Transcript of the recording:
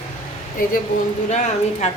এই যে বন্ধুরা, আমি ঠাকুর।